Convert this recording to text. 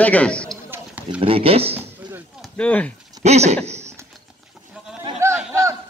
Enriquez. Enriquez. P6.